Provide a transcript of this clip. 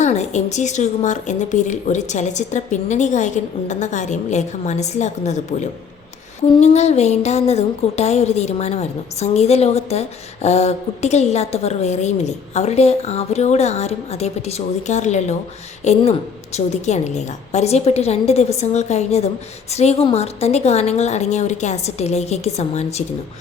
ആണ് MG Sreekumar എന്ന പേരിൽ ഒരു ചലച്ചിത്ര പിന്നണി ഗായകൻ ഉണ്ടെന്ന കാര്യം ലേഖ മനസ്സിലാക്കുന്നത് പോലും. കുഞ്ഞുങ്ങൾ വേണ്ട എന്നതും കൂട്ടായ ഒരു തീരുമാനമായിരുന്നു. സംഗീത ലോകത്ത് കുട്ടികളില്ലാത്തവർ വേറെയുമില്ലേ, അവരോട് ആരും അതേപ്പറ്റി ചോദിക്കാറില്ലല്ലോ എന്നും ചോദിക്കുകയാണ് ലേഖ. പരിചയപ്പെട്ട് 2 ദിവസങ്ങൾ കഴിഞ്ഞതും ശ്രീകുമാർ തന്റെ ഗാനങ്ങൾ അടങ്ങിയ ഒരു കാസറ്റ് ലേഖയ്ക്ക് സമ്മാനിച്ചിരുന്നു.